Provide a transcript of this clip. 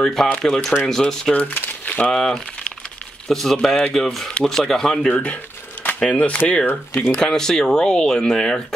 Very popular transistor. This is a bag of, looks like 100. And this here, you can kind of see a roll in there.